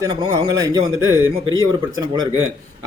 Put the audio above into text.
என்ன பண்ணுவாங்க, அவங்கெல்லாம் எங்கே வந்துட்டு இன்னும் பெரிய ஒரு பிரச்சனை போல இருக்கு.